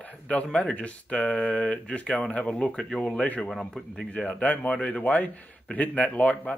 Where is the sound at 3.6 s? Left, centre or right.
Centre.